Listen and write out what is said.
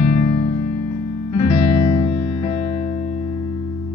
(no speech)